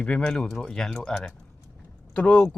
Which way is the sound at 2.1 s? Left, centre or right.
Centre.